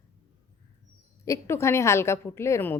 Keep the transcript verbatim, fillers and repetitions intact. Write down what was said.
একটুখানি হালকা ফুটলে এর মধ্যে।